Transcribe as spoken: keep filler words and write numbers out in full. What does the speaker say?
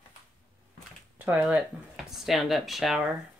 Toilet, stand-up shower.